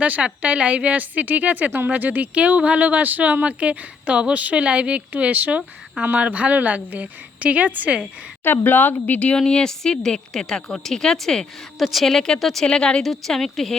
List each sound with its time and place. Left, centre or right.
0.0 s a woman's voice: right
8.4 s speech: left
9.4 s a woman's voice: centre
11.8 s a woman's voice: centre
12.0 s a woman's voice: centre
12.6 s a woman's voice: centre
13.0 s a woman's voice: centre